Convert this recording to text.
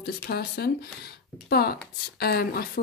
This person, but I feel